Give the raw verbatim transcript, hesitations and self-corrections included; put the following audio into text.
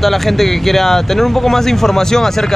Toda la gente que quiera tener un poco más de información acerca